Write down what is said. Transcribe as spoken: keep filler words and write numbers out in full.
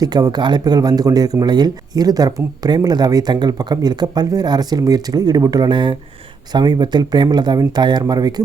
திகவுக்கு அழைப்புகள் வந்து கொண்டிருக்கும் நிலையில் இருதரப்பும் பிரேமலதாவை தங்கள் பக்கம் இழுக்க பல்வேறு அரசியல் முயற்சிகளில் ஈடுபட்டுள்ளன. சமீபத்தில் பிரேமலதாவின் தாயார் மறைவுக்கு.